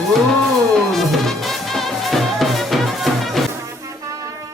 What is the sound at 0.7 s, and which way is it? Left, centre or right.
Music, centre.